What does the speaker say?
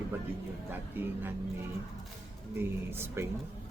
Iba din yung datingan ni Spain.